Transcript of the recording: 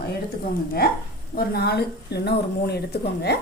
எடுத்துக்கோங்க. ஒரு 4 இல்லைன்னா ஒரு 3 எடுத்துக்கோங்க.